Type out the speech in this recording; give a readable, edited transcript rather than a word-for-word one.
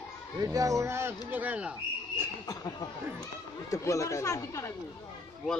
এটা ওনারা খুঁজে খায় না। এটা বলা।